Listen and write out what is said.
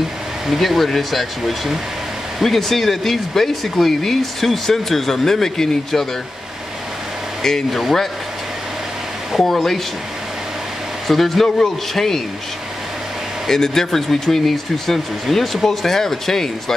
Let me get rid of this actuation. We can see that these two sensors are mimicking each other in direct correlation. So there's no real change in the difference between these two sensors. And you're supposed to have a change.